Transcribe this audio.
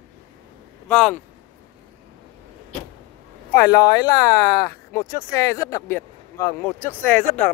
Vâng, phải nói là một chiếc xe rất đặc biệt. Vâng, một chiếc xe rất là